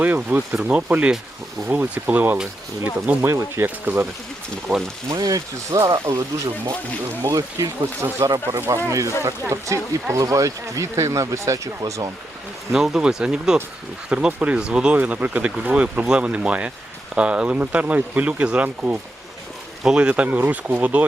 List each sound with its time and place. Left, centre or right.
0.0 s speech: right
3.2 s speech: right
3.8 s speech: right
4.7 s speech: centre
5.2 s speech: right
12.7 s speech: centre; by 21.0 s right